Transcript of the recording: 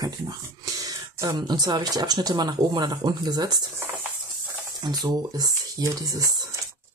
Könnt ihr machen. Und zwar habe ich die Abschnitte mal nach oben oder nach unten gesetzt. Und so ist hier dieses